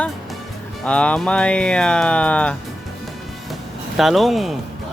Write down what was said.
May talong.